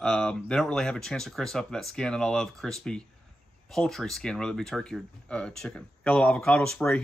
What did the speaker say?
They don't really have a chance to crisp up that skin, and I love crispy poultry skin, whether it be turkey or chicken. Got a little avocado spray.